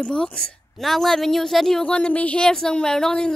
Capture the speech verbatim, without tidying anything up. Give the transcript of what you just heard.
Box. Now, Levin, you said you were going to be here somewhere, not in.